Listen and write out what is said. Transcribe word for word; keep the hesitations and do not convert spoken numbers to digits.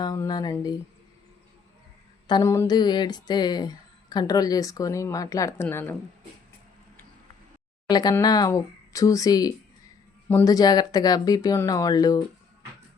ఉన్నానండి. తన ముందు ఏడిస్తే కంట్రోల్ చేసుకొని మాట్లాడుతున్నాను. వాళ్ళకన్నా చూసి ముందు జాగ్రత్తగా బీపీ ఉన్నవాళ్ళు.